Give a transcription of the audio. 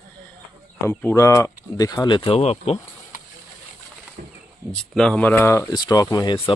हम पूरा दिखा लेते हो आपको, जितना हमारा स्टॉक में है सब।